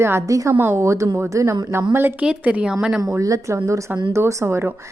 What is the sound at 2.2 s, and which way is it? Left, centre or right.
Speech, centre.